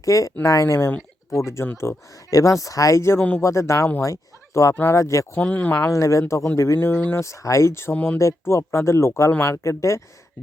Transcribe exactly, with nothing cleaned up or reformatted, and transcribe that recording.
থেকে nine MM পর্যন্ত। এবার সাইজের অনুপাতে দাম হয়। তো আপনারা যখন মাল নেবেন তখন বিভিন্ন বিভিন্ন সাইজ সম্বন্ধে একটু আপনাদের লোকাল মার্কেটে।